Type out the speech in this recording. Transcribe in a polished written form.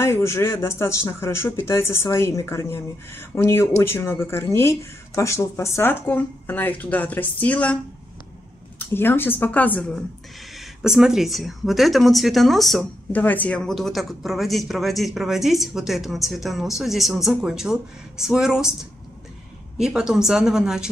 И уже достаточно хорошо питается своими корнями. У нее очень много корней, пошло в посадку, она их туда отрастила. Я вам сейчас показываю. Посмотрите, вот этому цветоносу, давайте я вам буду вот так вот проводить, проводить, проводить, вот этому цветоносу. Здесь он закончил свой рост и потом заново начал.